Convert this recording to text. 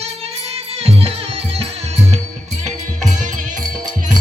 गवळण राधा, पण आले तुला.